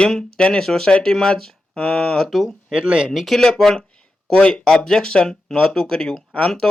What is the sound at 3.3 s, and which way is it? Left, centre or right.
Speech, centre.